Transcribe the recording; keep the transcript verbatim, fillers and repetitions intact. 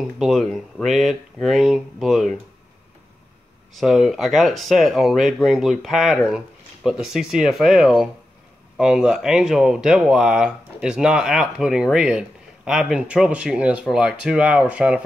Blue, red, green, blue. So I got it set on red, green, blue pattern, but the C C F L on the Angel Devil Eye is not outputting red. I've been troubleshooting this for like two hours trying to